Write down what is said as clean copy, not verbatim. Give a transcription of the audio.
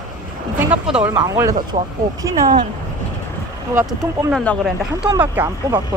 생각보다 얼마 안 걸려서 좋았고, 피는 누가 두 통 뽑는다 그랬는데 한 통밖에 안 뽑았고.